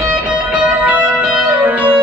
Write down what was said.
(no speech)